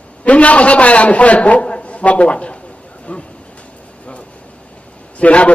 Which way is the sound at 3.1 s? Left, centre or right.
Left.